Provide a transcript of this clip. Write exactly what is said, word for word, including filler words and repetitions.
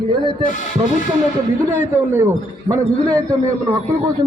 ఏదైతే ప్రభుత్వం యొక్క విధులు అయితే ఉన్నాయో, మన విధులు అయితే ఉన్నాయో, మన హక్కుల కోసం.